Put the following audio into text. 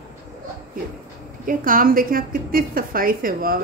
ये ठीक है, काम देखें आप कितनी सफाई से हुआ।